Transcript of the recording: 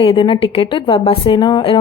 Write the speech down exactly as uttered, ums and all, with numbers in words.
ఏదైనా ticket, bus అయినా.